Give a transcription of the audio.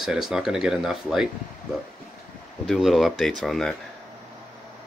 Said it's not going to get enough light, but we'll do little updates on that.